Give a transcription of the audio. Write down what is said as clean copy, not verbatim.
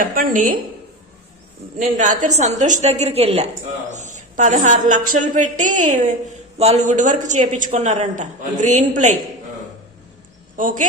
చెప్పండి, నేను రాత్రి సంతోష్ దగ్గరికి వెళ్ళా. 16 లక్షలు పెట్టి వాళ్ళు wood work చేపించుకున్నారంట, green ply. Okay.